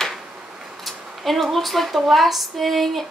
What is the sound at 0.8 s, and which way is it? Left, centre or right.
Speech, centre.